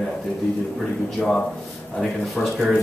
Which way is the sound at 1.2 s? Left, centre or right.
Centre.